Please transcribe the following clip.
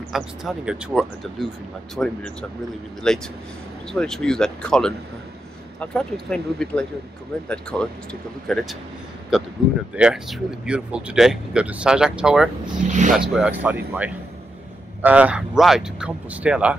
I'm starting a tour at the Louvre in like 20 minutes. I'm really, really late. Just want to show you that column. I'll try to explain a little bit later and comment that column. Just take a look at it. Got the moon up there. It's really beautiful today. You got the Saint-Jacques Tower. That's where I started my ride to Compostela.